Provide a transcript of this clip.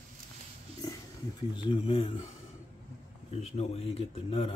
If you zoom in, there's no way to get the nut